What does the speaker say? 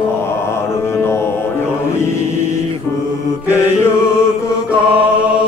春の夜に更けゆくか。